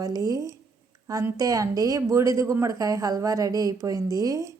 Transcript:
అంతే అండి, బూడిద గుమ్మడికాయ హల్వా రెడీ అయిపోయింది.